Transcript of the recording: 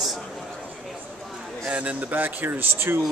And in the back here is two